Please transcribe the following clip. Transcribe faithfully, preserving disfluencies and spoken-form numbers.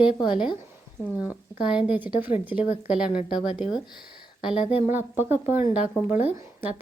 ഇതേപോലെ കായം തേച്ചിട്ട് ഫ്രിഡ്ജിൽ വെക്കലാണ് കേട്ടോ പതിവ്. അല്ലാതെ നമ്മൾ അപ്പക്കപ്പം ഉണ്ടാക്കുമ്പോൾ.